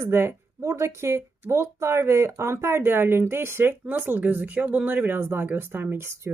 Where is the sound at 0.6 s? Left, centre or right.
Right.